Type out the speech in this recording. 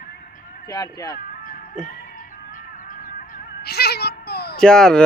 4 4. 4.